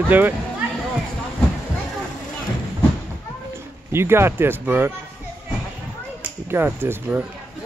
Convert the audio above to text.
Do it. You got this, Brooke. You got this, Brooke.